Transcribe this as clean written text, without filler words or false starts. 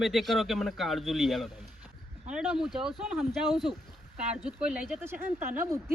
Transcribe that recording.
તે કરો કે મને કાળજું લઈ આલો તમે. અરે હું જાઉં છું ને સમજાવું છું. કાળજું કોઈ લઈ જતો છે અને તને બુદ્ધિ.